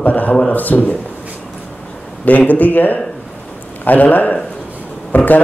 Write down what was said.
Pada hawa nafsunya. Dan yang ketiga adalah perkara.